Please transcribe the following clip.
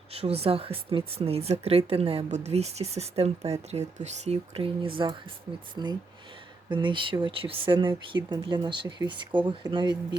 Що захист міцний, закрите небо, 200 систем Петріот по всій Україні, захист міцний, винищувачі, все необхідне для наших військових і навіть більше.